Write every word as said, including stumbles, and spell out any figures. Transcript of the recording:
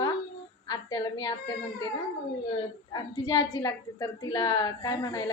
आत्याला मी आत्या म्हणते ना मग, आणि तिची आजी लागते, तर तिला काय म्हणायला.